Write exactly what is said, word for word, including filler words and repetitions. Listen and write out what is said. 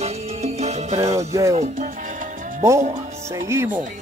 Siempre los llevo. Boa, seguimos.